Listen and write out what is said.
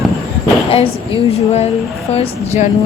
As usual, 1st January.